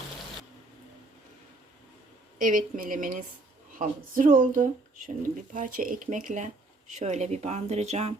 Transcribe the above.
Evet, melemeniz hazır oldu. Şimdi bir parça ekmekle şöyle bir bandıracağım.